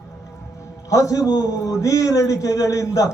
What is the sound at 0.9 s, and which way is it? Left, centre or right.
A man's voice, left.